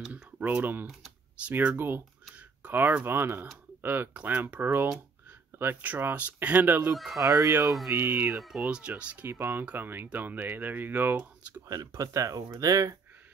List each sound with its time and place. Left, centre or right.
0.1 s typing: right
1.5 s speech: right
5.8 s speech: right
7.2 s speech: right
7.9 s speech: right
8.4 s speech: centre
8.6 s speech: centre
9.3 s speech: right
11.9 s speech: right